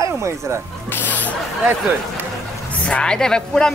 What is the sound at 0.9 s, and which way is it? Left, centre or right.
Music, left.